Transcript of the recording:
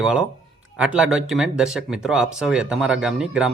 વાળો. આટલા ડોક્યુમેન્ટ દર્શક મિત્રો, આપ સૌએ તમારા ગામની ગ્રામ